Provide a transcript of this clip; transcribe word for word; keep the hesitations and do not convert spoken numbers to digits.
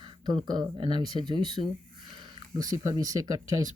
થોડુંક એના વિશે જોઈશું. લુસીફર વિશે એક અઠ્યાવીસ.